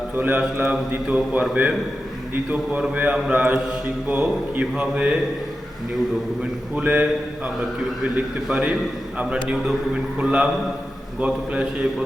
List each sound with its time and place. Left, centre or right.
0.2 s a man's voice: right
0.6 s mantra: centre
2.3 s a man's voice: centre
2.9 s mantra: centre
6.7 s mantra: centre
8.4 s mantra: centre